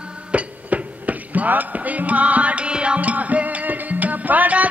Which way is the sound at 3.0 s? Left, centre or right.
Right.